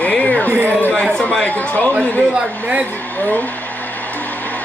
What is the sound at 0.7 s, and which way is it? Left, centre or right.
A man's voice, left.